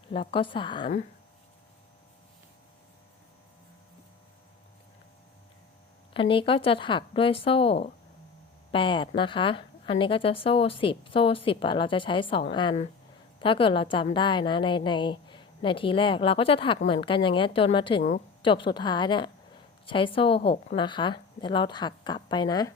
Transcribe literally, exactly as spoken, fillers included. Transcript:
แล้วก็สาม อันนี้ก็จะถักด้วยโซ่ แปดนะคะ อันนี้ก็จะโซ่สิบโซ่สิบอ่ะเราจะใช้สองอัน ถ้าเกิดเราจำได้นะในในในทีแรกเราก็จะถักเหมือนกันอย่างเงี้ยจนมาถึงจบสุดท้ายเนี่ย ใช้โซ่หกนะคะเดี๋ยวเราถักกลับไปนะ